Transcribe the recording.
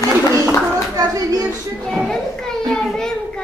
Сергійко, розкажи віршик. Яринка, Яринка.